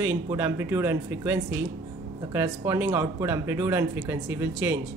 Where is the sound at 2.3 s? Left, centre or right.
Centre.